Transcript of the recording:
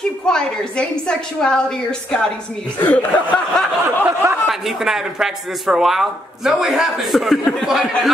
Keep quieter, Zane's sexuality or Scotty's music? Heath and I have been practicing this for a while. No, we haven't.